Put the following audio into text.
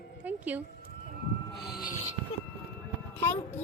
Thank you. Thank.